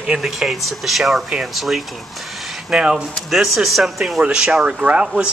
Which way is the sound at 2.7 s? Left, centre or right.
Centre.